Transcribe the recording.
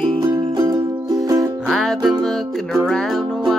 I've been looking around a while.